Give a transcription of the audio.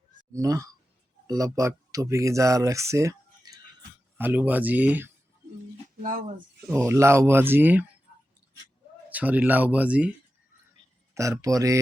না, আল্লাহ পাক তৌফিকে যা রাখছে। আলু ভাজি, ও লাউ ভাজি, সরি লাউ ভাজি, তারপরে।